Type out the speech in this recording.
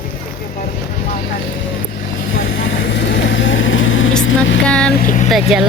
Habis makan, kita jalan.